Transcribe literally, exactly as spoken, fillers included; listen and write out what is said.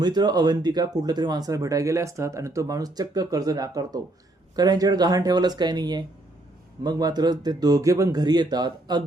मित्र अवंतिका कुठल्या तरी माणसाला भेटायला गेले असतात आणि तो माणूस चक्क कर्ज नाकारतो, कारण यांच्याकडे गहाण ठेवायलाच काही नाहीये. मग मात्र ते दोघे पण घरी येतात.